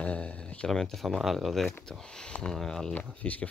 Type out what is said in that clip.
Chiaramente fa male, l'ho detto, al fischio.